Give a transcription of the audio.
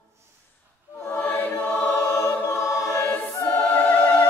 I know my